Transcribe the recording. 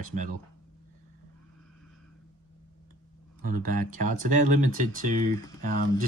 Medal. Not a bad card. So they're limited to just